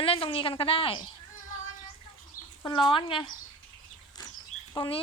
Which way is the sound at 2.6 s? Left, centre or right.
Centre.